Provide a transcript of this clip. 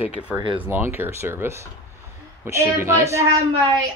Take it for his lawn care service, which should be nice. And plus I have my